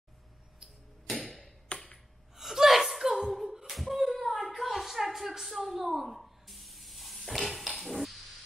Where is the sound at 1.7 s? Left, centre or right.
Left.